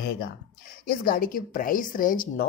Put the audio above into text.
रहेगा। इस गाड़ी की प्राइस रेंज 9।